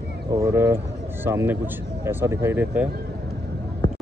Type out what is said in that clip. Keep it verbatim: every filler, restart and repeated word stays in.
और सामने कुछ ऐसा दिखाई देता है।